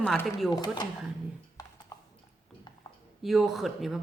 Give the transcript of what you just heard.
มาจากโยเกิร์ตนี่ค่ะนี่ โยเกิร์ตนี่